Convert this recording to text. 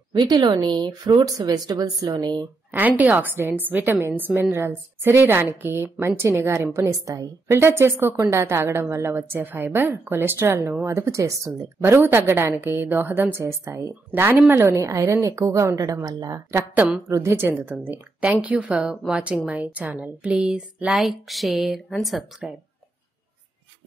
వీటిలోని fruits, vegetables లోని anti oxidants, vitamins, minerals శరీరానికి మంచి నిగారింపునిస్తాయి. ఫిల్టర్ చేసుకోకుండా తాగడం వల్ల వచ్చే ఫైబర్ కొలెస్ట్రాల్ ను అదుపు చేస్తుంది, బరువు తగ్గడానికి దోహదం చేస్తాయి. దానిమ్మలోని ఐరన్ ఎక్కువగా ఉండడం వల్ల రక్తం వృద్ధి చెందుతుంది. Thank you for watching my channel. Please like, share and subscribe.